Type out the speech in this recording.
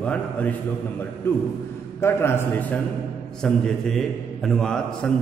1 और श्लोक नंबर 2 का ट्रांसलेशन समझे थे, अनुवाद।